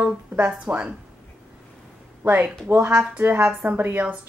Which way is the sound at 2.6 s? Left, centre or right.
Right.